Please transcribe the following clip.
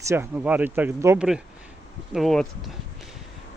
Варить так добре. От.